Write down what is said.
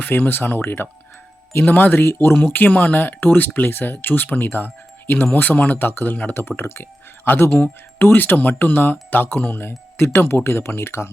ஃபேமஸான ஒரு இடம். இந்த மாதிரி ஒரு முக்கியமான டூரிஸ்ட் பிளேஸை சூஸ் பண்ணி தான் இந்த மோசமான தாக்குதல் நடத்தப்பட்டிருக்கு. அதுவும் டூரிஸ்ட்டை மட்டும்தான் தாக்கணும்னு திட்டம் போட்டு இதை பண்ணியிருக்காங்க.